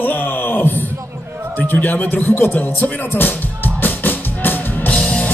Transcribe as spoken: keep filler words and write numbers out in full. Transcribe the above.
Hlav. Teď uděláme trochu kotel, co vy na to?